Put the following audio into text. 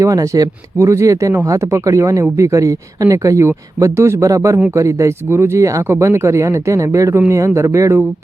જવાના છે. ગુરુજીએ તેનો હાથ પકડ્યો અને ઊભી કરી અને કહ્યું, બધું જ બરાબર હું કરી દઈશ. ગુરુજીએ આંખો બંધ કરી અને તેને બેડરૂમની અંદર બેડ.